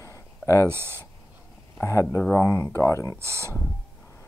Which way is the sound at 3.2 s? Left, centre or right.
Right.